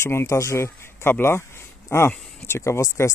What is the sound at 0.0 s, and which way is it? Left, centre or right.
Speech, left.